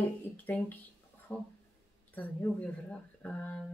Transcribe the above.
Ik denk, goh, dat is een heel goede vraag.